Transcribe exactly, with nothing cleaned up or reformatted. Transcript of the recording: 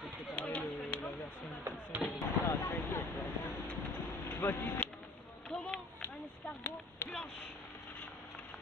Préparer le- la version du Comment un escargot blanche.